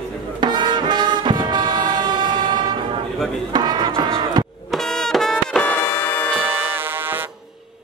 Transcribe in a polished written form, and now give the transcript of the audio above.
Babiri.